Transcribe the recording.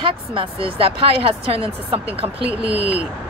Text message that probably has turned into something completely